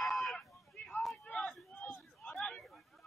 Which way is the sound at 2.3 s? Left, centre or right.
Centre.